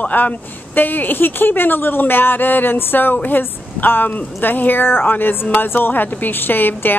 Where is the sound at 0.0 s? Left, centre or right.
Left.